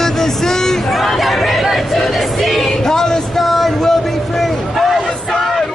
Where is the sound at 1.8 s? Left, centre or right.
Centre.